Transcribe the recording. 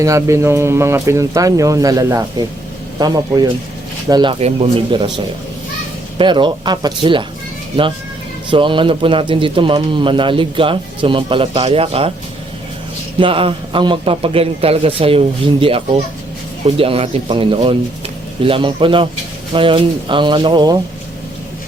Sinabi nung mga pinuntahan nyo na lalaki. Tama po yun. Lalaki ang bumibira sa'yo. Pero, apat sila. No? So, ang ano po natin dito, ma'am, manalig ka, sumampalataya ka, na ang magpapagaling talaga sa'yo, hindi ako, kundi ang ating Panginoon. Yun lamang po, no? Ngayon, ang ano ko,